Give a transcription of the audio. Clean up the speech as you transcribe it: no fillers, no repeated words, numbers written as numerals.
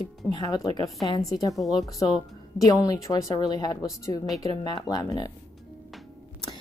to have it like a fancy type of look, so the only choice I really had was to make it a matte laminate.